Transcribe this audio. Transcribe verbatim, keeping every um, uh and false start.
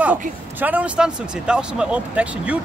Fucking trying to understand something. That was for my own protection. You.